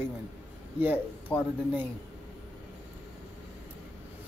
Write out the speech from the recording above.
Yeah, part of the name.